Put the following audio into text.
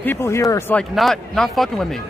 People here are like not fucking with me.